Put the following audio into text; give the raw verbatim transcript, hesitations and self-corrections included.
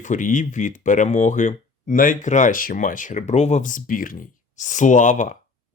Ейфорії від перемоги. Найкращий матч Реброва в збірній. Слава!